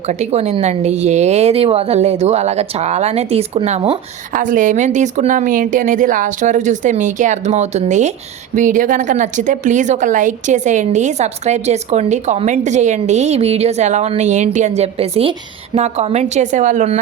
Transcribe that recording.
ఒకటి కొనిందండి, ఏది వదలలేదు. అలాగా చాలానే తీసుకున్నాము. అసలు ఏమేమి తీసుకున్నాము ఏంటి అనేది లాస్ట్ వరకు చూస్తే మీకే అర్థమవుతుంది. వీడియో కనుక నచ్చితే ప్లీజ్ ఒక లైక్ చేసేయండి, సబ్స్క్రైబ్ చేసుకోండి, కామెంట్ చేయండి ఈ వీడియోస్ ఎలా ఉన్నాయి ఏంటి అని చెప్పేసి. నాకు కామెంట్ చేసే వాళ్ళు ఉన్నారు.